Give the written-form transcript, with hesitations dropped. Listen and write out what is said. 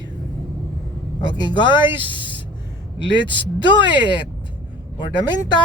Okay guys, let's do it! For the meantime,